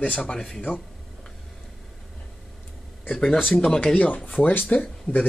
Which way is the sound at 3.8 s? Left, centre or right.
Left.